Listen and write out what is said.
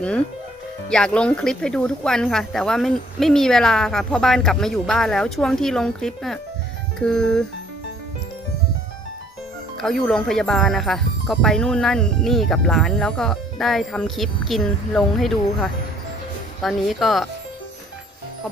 อยากลงคลิปให้ดูทุกวันค่ะ แต่ว่าไม่มีเวลาค่ะพ่อบ้านกลับมาอยู่บ้านแล้วช่วงที่ลงคลิปน่ะ คือ เขาอยู่โรงพยาบาลนะคะ ก็ไปนู่นนั่นนี่กับหลานแล้วก็ได้ทำคลิปกินลงให้ดูค่ะ ตอนนี้ก็ พ่อ